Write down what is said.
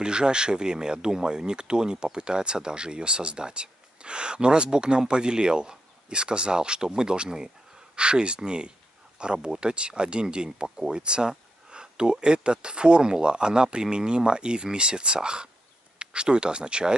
Ближайшее время, я думаю, никто не попытается даже ее создать. Но раз Бог нам повелел и сказал, что мы должны 6 дней работать, один день покоиться, то эта формула, она применима и в месяцах. Что это означает?